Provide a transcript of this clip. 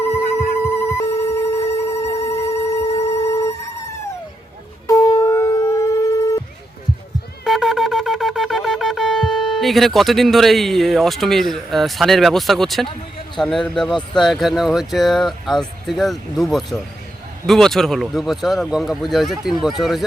আপনি এখানে কতদিন ধরে এই অষ্টমীর স্নানের ব্যবস্থা করছেন? স্নানের ব্যবস্থা এখানে হচ্ছে আজ থেকে 2 বছর। 2 বছর হলো। 2 বছর। গঙ্গা পূজা হয়েছে 3 বছর হয়েছে।